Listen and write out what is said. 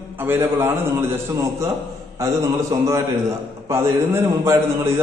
Available ആണ്. നിങ്ങൾ just നോക്കുക, അത് നിങ്ങൾ സ്വന്തമായിട്ട് എഴുതുക. അപ്പൊ അത് എഴുതുന്നതിന് മുമ്പായിട്ട് നിങ്ങൾ ഇത്.